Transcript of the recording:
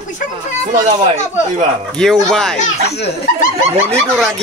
फुला जाबाय एबार। गेवबाय न'नि दरा।